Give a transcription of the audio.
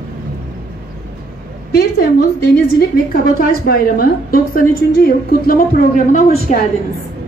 1 Temmuz Denizcilik ve Kabotaj Bayramı 93. Yıl kutlama programına hoş geldiniz.